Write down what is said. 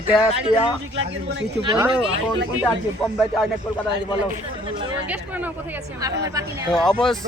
কিছু বলো, এখন কোনটা আছে, বোম্বেতে আছে না কলকাতা আছে বলো। গেস করে নাও কোথায় আছি আমরা। তো অবশ্যই।